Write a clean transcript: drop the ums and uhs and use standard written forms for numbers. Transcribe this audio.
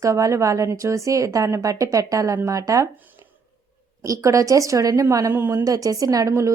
వాళ్ళని చూసి దాన్ని బట్టి పెట్టాలన్నమాట. ఇక్కడ వచ్చేసి చూడండి, మనము ముందు వచ్చేసి నడుము.